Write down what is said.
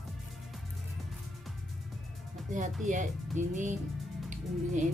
Hati-hati ya, ini umbinya.